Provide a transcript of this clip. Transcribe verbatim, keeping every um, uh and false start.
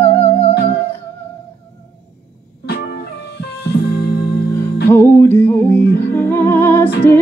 Holding me hostage.